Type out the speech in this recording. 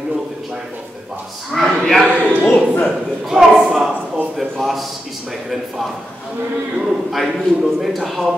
Know the driver of the bus. The driver of the bus is my grandfather. I knew no matter how